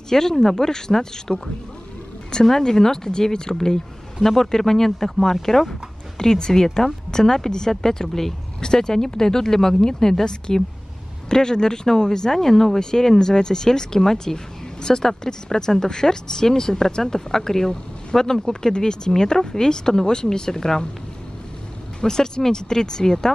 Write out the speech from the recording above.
Стержень в наборе 16 штук. Цена 99 рублей. Набор перманентных маркеров. 3 цвета. Цена 55 рублей. Кстати, они подойдут для магнитной доски. Пряжа для ручного вязания. Новая серия называется «Сельский мотив». Состав 30% шерсть, 70% акрил. В одном клубке 200 метров, весит он 80 грамм. В ассортименте 3 цвета.